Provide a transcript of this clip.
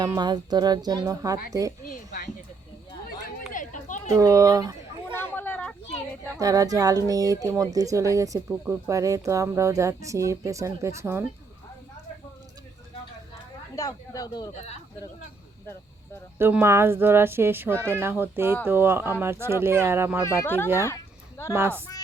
মাছ ধরার জন্য হাতে। তো তারা জাল নিয়ে ইতিমধ্যে চলে গেছে পুকুর পাড়ে, তো আমরাও যাচ্ছি পেছন পেছন। তো মাছ ধরা শেষ হতে না হতেই তো আমার ছেলে আর আমার বাতিজা মাছ।